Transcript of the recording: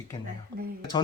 있겠네요. 네.